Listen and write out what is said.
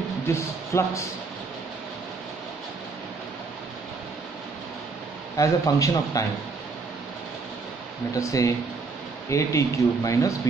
This flux as a function of time. Let us say At cube minus.